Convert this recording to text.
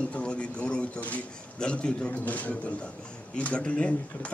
ಗೌರವಯುತವಾಗಿ, ಘನತೆಯುತವಾಗಿ ಬದುಕಬೇಕು ಅಂತ ಈ ಘಟನೆ.